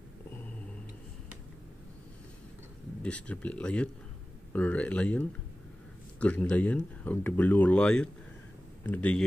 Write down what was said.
This is the black lion, red lion, green lion, the blue lion, and the